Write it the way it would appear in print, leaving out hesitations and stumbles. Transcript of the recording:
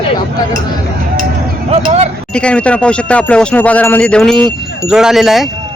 ठिकाणी मित्रांनो पाहू शकता, आपल्या वसमत बाजारामध्ये देवणी जोड आलेला आहे.